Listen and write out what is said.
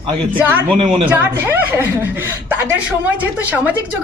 আগে থেকে মনে মনে হ্যাঁ, তাদের সময় যেহেতু সামাজিক।